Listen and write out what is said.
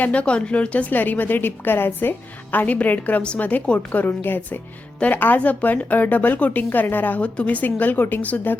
त्यांना कॉर्नफ्लोअरच्या स्लरीमध्ये डीप करायचे आणि ब्रेड क्रम्समध्ये कोट करून घ्यायचे. तर आज आपण डबल कोटिंग करणार आहोत, तुम्ही सिंगल कोटिंगसुद्धा.